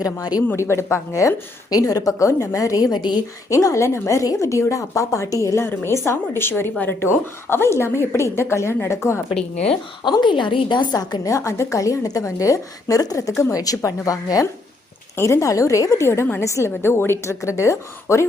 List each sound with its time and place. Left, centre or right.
0.0 s a woman's voice: left
0.5 s a woman's voice: left
1.7 s a woman's voice: left
3.5 s a woman's voice: left
10.0 s a woman's voice: left
11.3 s a woman's voice: left
13.3 s a woman's voice: left
13.6 s a woman's voice: left
15.1 s a woman's voice: left